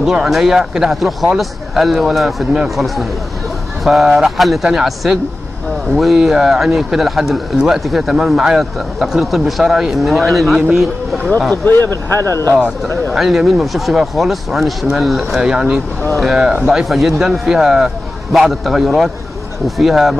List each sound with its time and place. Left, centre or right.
0.0 s speech: centre
11.5 s speech: left
13.1 s speech: centre
15.4 s speech: centre